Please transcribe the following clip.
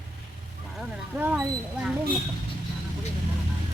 വണ്ടി.